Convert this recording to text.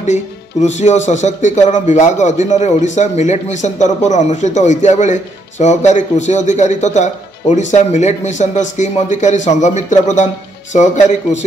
କୃଷି ଓ ସଶକ୍ତିକରଣ ବିଭାଗ ଅଧୀନରେ ଓଡ଼ିଶା ମିଲେଟ୍ ମିଶନ ତରଫରୁ ଅନୁଷ୍ଠିତ ହୋଇଥିବା ବେଳେ ସହକାରୀ କୃଷି ଅଧିକାରୀ ତଥା ଓଡ଼ିଶା ମିଲେଟ୍ ମିଶନର ସ୍କିମ୍ ଅଧିକାରୀ ସଂଘମିତ୍ରା ପ୍ରଧାନ, ସହକାରୀ କୃଷି।